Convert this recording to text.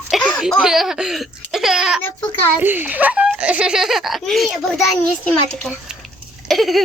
Не показуй. Ні, Богдан, не знімай таке.